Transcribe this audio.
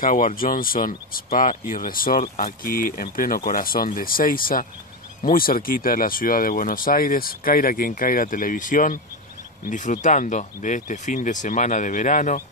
Howard Johnson Spa y Resort, aquí en pleno corazón de Ezeiza, muy cerquita de la ciudad de Buenos Aires. Kaira quien Kaira Televisión, disfrutando de este fin de semana de verano.